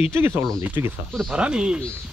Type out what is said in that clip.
이쪽에서 올라온다, 이쪽에서. 근데 바람이.